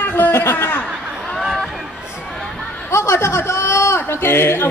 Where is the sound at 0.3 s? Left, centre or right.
Left.